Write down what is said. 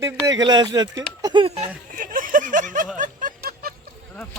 Team থেকে খেলে আসছে আজকে।